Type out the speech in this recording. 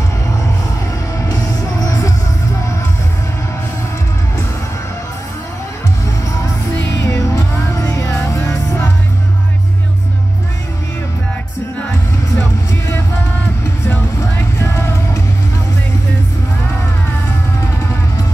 See you on the other side, but I feel to bring you back tonight. Don't give up, don't let go. I'll make this right.